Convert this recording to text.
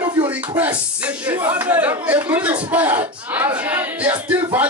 Of your requests have not expired. They are still valid.